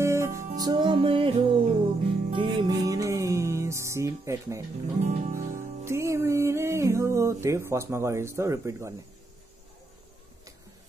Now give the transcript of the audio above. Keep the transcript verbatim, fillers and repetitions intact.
छ मेरो तिमी नै, C at nine तिमी नै हो। त्यही फर्स्टमा गरे जस्तो रिपिट गर्ने।